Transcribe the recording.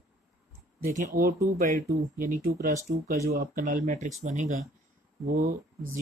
देखें O 2 by 2 यानी 2 cross 2 का जो आपका नल मैट्रिक्स बनेगा वो।